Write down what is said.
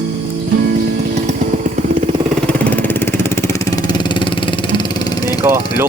นี่ก็ล